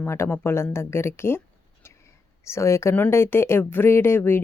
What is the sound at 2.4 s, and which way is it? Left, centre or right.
Speech, left.